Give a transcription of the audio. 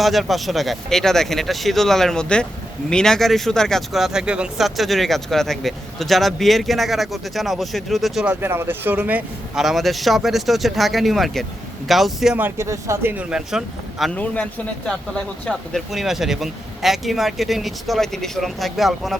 1500 টাকায়। এটা দেখেন, এটা সিঁদুর লালের মধ্যে মিনাকারি সুতার কাজ করা থাকবে এবং সাচ্চা জরির কাজ করা থাকবে। তো যারা বিয়ের কেনাকাটা করতে চান অবশ্যই দ্রুত চলে আসবেন আমাদের শোরুমে। আর আমাদের শপ অ্যাড্রেসটা হচ্ছে ঢাকা নিউ মার্কেট, গাউসিয়া মার্কেটের সাথেই নূর ম্যানশন। আর নূর ম্যানশনের চারতলায় হচ্ছে আপনাদের পূর্ণিমা শাড়ি এবং একই মার্কেটের নিচতলায় তিনটি শোরুম থাকবে, আলপনা।